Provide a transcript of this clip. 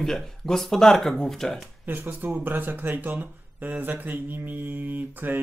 Gospodarka, głupcze. Wiesz, po prostu bracia Clayton zakleili mi klej.